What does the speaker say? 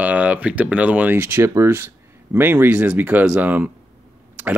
Picked up another one of these chippers. Main reason is because I